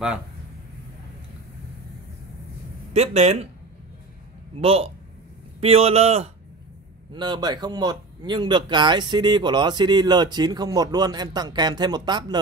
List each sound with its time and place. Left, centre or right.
2.9 s a man's voice: right
4.6 s a man's voice: right